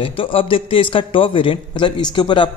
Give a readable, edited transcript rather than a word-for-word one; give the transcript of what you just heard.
तो अब देखते हैं इसका टॉप वेरिएंट, मतलब इसके ऊपर।